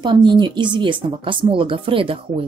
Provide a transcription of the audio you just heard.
По мнению известного космолога Фреда Хойла,